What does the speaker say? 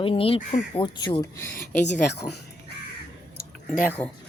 নীল ফুল প্রচুর। এই যে দেখো দেখো।